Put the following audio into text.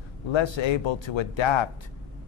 Less able to adapt.